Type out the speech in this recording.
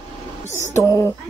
Stop.